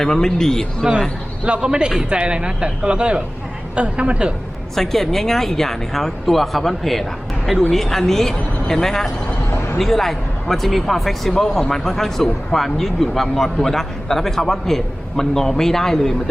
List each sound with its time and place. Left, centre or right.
0.0 s a man's voice: centre
1.6 s speech: centre
4.7 s a man's voice: centre